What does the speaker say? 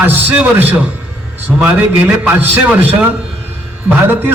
500 वर्ष, सुमारे गेले 500 वर्ष भारतीय.